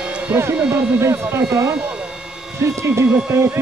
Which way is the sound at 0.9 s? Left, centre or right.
Right.